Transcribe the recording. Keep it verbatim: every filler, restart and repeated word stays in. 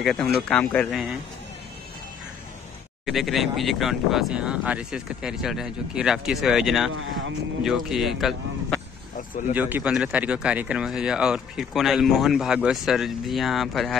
कहते हम लोग काम कर रहे हैं। देख रहे हैं पीजी ग्राउंड के पास यहाँ आरएसएस का तैयारी चल रहा है, जो कि राष्ट्रीय सेवा योजना जो कि कल जो कि पंद्रह तारीख का कार्यक्रम है। और फिर कौन मोहन भागवत सर भी यहाँ पर।